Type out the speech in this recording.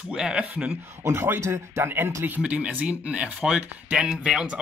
Eröffnen und heute dann endlich mit dem ersehnten Erfolg, denn wer uns